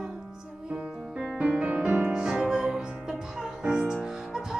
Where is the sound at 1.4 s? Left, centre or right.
Right.